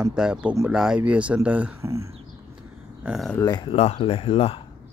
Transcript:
តែឪពុកម្ដាយវាសិនទៅ លេះលោះលេះលោះ។